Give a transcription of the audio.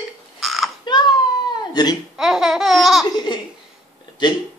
Gì đi? 9.